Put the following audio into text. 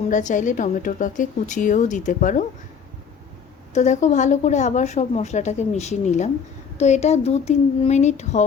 তোমরা চাইলে টমেটোটাকে কুচিয়েও দিতে পারো। তো দেখো ভালো করে আবার সব মশলাটাকে মিশিয়ে নিলাম। তো এটা 2-3 মিনিট।